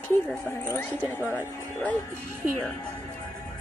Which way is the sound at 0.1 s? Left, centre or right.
Left.